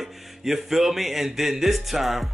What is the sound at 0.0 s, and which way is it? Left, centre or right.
Speech, centre.